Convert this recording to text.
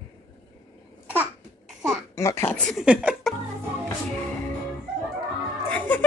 Cat. Cat. Not cat.